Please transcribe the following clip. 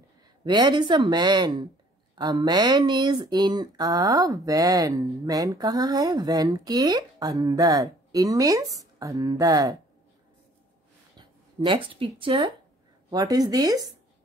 Where is a man? A man is in a van. Man कहाँ है? Van के अंदर। In means अंदर। Next picture, what is this?